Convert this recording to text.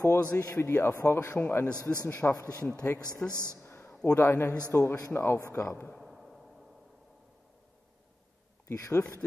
Vor sich wie die Erforschung eines wissenschaftlichen Textes oder einer historischen Aufgabe. Die Schrift